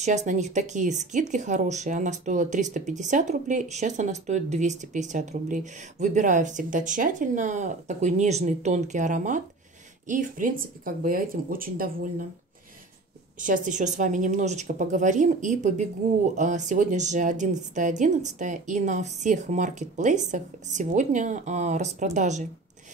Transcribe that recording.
Сейчас на них такие скидки хорошие. Она стоила 350 рублей, сейчас она стоит 250 рублей. Выбираю всегда тщательно, такой нежный, тонкий аромат. И, в принципе, как бы я этим очень довольна. Сейчас еще с вами немножечко поговорим и побегу. Сегодня же 11.11, и на всех маркетплейсах сегодня распродажи.